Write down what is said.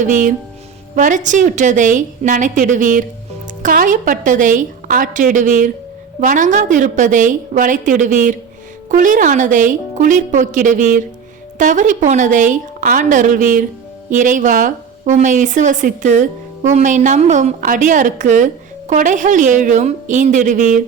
வீர். வறட்சியுற்றதை நனைத்திடுவீர். காயப்பட்டதை ஆற்றிடுவீர். வணங்காதிருப்பதை வளைத்திடுவீர். குளிரானதை குளிர் போக்கிடுவீர். தவறி போனதை ஆண்டருள்வீர். இறைவா, உம்மை விசுவசித்து உம்மை நம்பும் அடியாருக்கு கொடைகள் ஏழும் ஈந்திடுவீர்.